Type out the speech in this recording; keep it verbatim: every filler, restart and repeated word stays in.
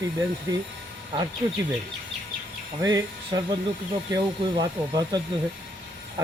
બેન શ્રી આકૃતિબેન. હવે સરપંચનું તો કહેવું કોઈ વાત હોભળતા જ નથી.